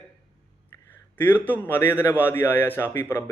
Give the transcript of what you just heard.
തീർത്തും മതേതരവാദിയായ ഷാഫി.